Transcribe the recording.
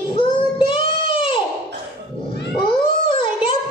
ফুল দে। ও, এটা।